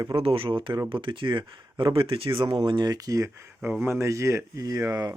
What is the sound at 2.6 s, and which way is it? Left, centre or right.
Speech, right.